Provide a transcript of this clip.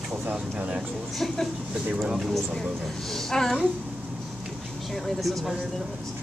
12,000 pound axles, but they run duals on both of them. Apparently this is harder than it looks.